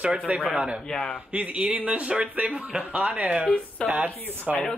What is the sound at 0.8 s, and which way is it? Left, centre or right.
Speech, centre.